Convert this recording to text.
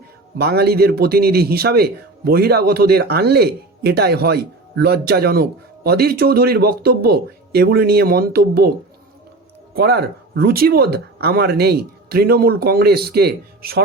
বাঙালিদের প্রতিনিধি হিসাবে বহিরাগতদের আনলে এটাই হয় লজ্জাজনক। অধীর চৌধুরীর বক্তব্য, এগুলি নিয়ে মন্তব্য করার রুচিবোধ আমার নেই। তৃণমূল কংগ্রেসকে।